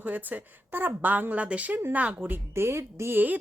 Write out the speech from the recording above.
হয়েছে। তারা বাংলাদেশের নাগরিকদের দিয়েই।